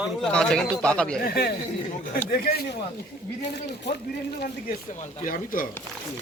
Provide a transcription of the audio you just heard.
কাঁচা কিন্তু পাকা বিরিয়ানি। দেখেই নি মাল। বিরিয়ানি তো খোদ বিরিয়ানি দোকান থেকে এসছে মালটা। আমি তো।